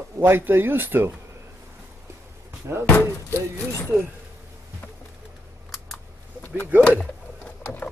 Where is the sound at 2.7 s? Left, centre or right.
Right.